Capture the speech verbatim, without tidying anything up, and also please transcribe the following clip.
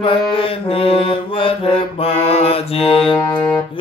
पगने वर बाजे।